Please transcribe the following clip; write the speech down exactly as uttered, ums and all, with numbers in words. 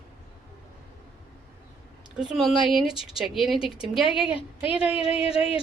Kuzum onlar yeni çıkacak. Yeni diktim. Gel gel gel. Hayır hayır hayır hayır.